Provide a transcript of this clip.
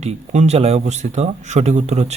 কোন জেলায় অবস্থিত? সঠিক উত্তর হচ্ছে।